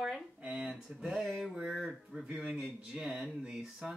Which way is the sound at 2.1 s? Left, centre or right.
Centre.